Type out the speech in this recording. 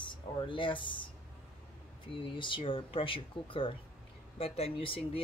Or less if you use your pressure cooker. But I'm using